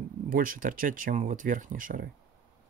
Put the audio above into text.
Больше торчать, чем вот верхние шары.